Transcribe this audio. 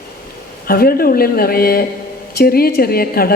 അവരുടെ ഉള്ളിൽ നിറയെ ചെറിയ ചെറിയ.